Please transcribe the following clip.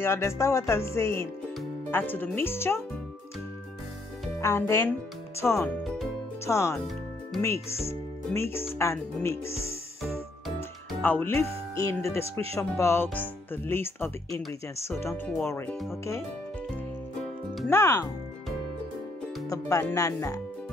You understand what I'm saying? Add to the mixture and then turn, turn, mix, mix and mix. I will leave in the description box the list of the ingredients, so don't worry, okay? Now, the banana.